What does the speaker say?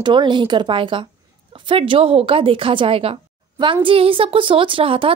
Control नहीं कर पाएगा, फिर जो होगा देखा जाएगा। वांगजी यही सब कुछ सोच रहा था।